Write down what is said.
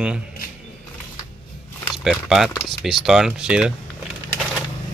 Spare part, piston, seal.